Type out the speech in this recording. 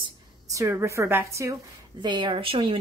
To refer back to. They are showing you an